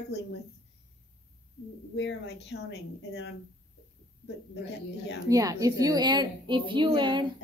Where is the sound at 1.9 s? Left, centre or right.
Left.